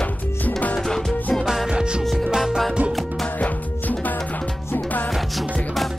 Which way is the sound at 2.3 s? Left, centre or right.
Centre.